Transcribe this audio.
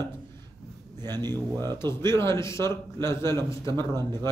يعني وتصديرها للشرق لا زال مستمرا لغاية.